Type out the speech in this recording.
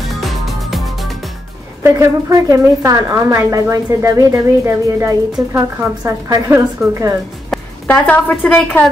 The Cub Report can be found online by going to www.youtube.com/parkmiddleschoolcubs. That's all for today, Cubs.